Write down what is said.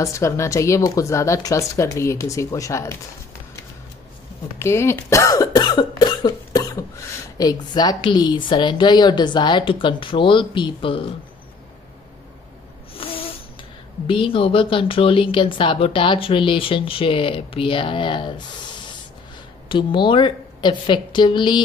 Trust करना चाहिए, वो कुछ ज़्यादा ट्रस्ट कर रही है किसी को शायद। Okay, exactly, surrender your desire to control people. Being over controlling can sabotage relationship. Yes. To more effectively